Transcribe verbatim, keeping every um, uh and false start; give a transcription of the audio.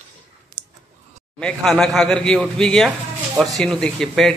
मैं खाना खा करके उठ भी गया और सीनू देखिए बैठ।